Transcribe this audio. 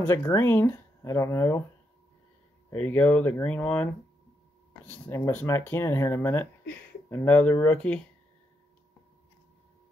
A green. I don't know. There you go, the green one. I'm going to smack Keenan here in a minute. Another rookie.